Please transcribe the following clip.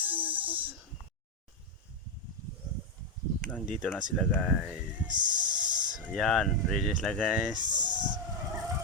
Nandito na sila, guys. Ayan, ready sila, guys.